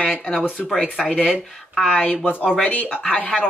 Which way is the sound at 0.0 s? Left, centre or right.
Left.